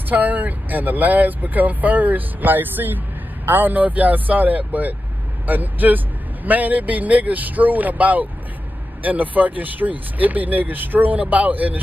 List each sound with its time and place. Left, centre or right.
0.1 s speech: right